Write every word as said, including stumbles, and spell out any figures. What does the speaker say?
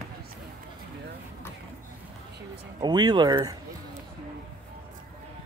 A wheeler.